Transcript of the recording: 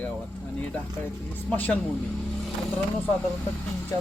गावात आणि ढाकाळ्यातली स्मशानभूमी. मित्रांनो, साधारणतः 3-4.